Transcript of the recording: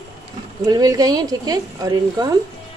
घुल मिल गई हैं, ठीक है। और इनको हम